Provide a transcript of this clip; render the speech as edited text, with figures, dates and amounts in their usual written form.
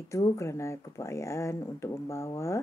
Itu kerana keupayaan untuk membawa.